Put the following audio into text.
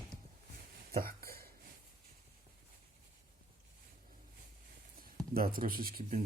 Так. Да, трошечки.